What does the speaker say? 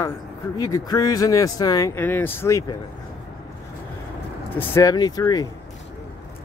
You could cruise in this thing and then sleep in it. It's a 73.